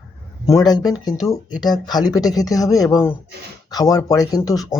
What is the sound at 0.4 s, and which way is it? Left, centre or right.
Speech, centre.